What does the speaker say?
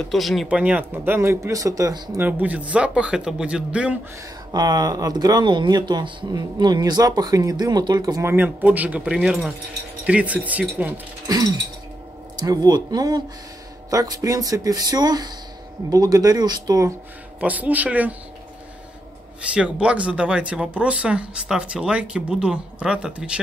Тоже непонятно, да, ну и плюс это будет запах, это будет дым, а от гранул нету, ну, ни запаха, ни дыма, только в момент поджига примерно 30 секунд. Вот, ну, так, в принципе, все. Благодарю, что послушали. Всех благ, задавайте вопросы, ставьте лайки, буду рад отвечать.